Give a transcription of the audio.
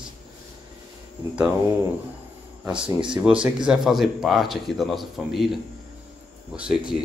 Então, assim, se você quiser fazer parte aqui da nossa família, você que